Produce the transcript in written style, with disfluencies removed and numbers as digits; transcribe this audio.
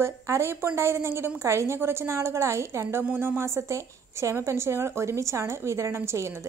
അറിയിപ്പുണ്ടായിരുന്നെങ്കിലും കഴിഞ്ഞ കുറച്ച് നാളുകളായി രണ്ടോ മൂന്നോ മാസത്തെ ക്ഷേമ പെൻഷനുകൾ ഒരുമിച്ചാണ് വിതരണം ചെയ്യുന്നത്.